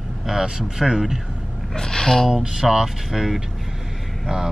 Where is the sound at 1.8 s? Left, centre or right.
Centre.